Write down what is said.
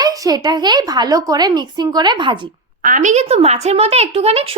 সেটাকেই ভালো করে মিক্সিং করে ভাজি। আমি কিন্তু মাছের মধ্যে একটুখানি।